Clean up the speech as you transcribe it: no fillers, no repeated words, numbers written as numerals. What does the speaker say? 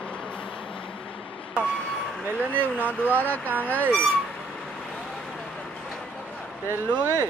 मिलने उना दोबारा कहाँ गए? लोगे।